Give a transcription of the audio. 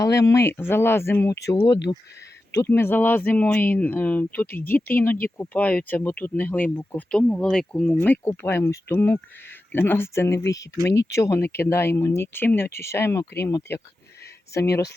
Але ми залазимо у цю воду. Тут ми залазимо, і тут і діти іноді купаються, бо тут не глибоко. В тому великому ми купаємось, тому для нас це не вихід. Ми нічого не кидаємо, нічим не очищаємо, крім от як самі рослини.